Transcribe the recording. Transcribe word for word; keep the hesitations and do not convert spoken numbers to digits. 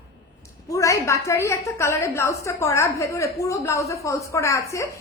পুরাই বাটারি একটা কালারে ব্লাউজটা করা, ভেতরে পুরো ব্লাউজে ফলস করা আছে।